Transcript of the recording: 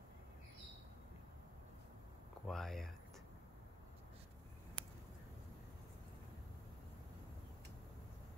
Quiet.